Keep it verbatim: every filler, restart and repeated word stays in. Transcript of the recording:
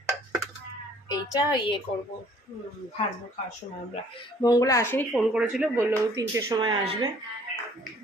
এইটা ইয়ে করবো, ভাজবো খাওয়ার সময় আমরা। মঙ্গলা আসেনি, ফোন করেছিল, বললো তিনটের সময় আসবে।